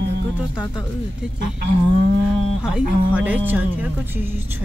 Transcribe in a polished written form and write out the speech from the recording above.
Cứ cho tao tao ư thế chị. Họ ít họ để chờ thế có chỉ.